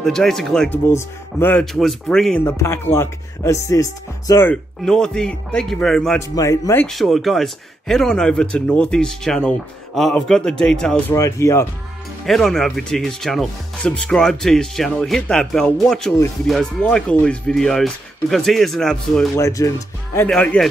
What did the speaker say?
The Jason Collectibles merch was bringing the pack luck assist. So, Northy, thank you very much, mate. Make sure, guys, head on over to Northy's channel. I've got the details right here. Head on over to his channel, subscribe to his channel, hit that bell, watch all his videos, like all his videos, because he is an absolute legend. And yeah,